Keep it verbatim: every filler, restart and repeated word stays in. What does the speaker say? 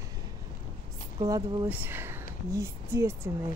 Складывалось естественное.